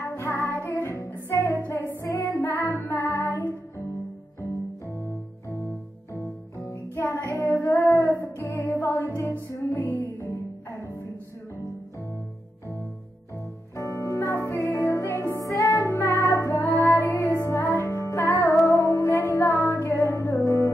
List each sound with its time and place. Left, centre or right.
0.0 s music: left
2.0 s music: left
2.7 s music: left
6.7 s music: left
7.2 s music: left
13.7 s music: left